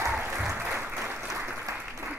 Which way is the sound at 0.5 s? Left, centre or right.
Right.